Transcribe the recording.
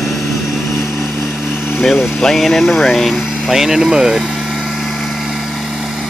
Miller playing in the rain, playing in the mud.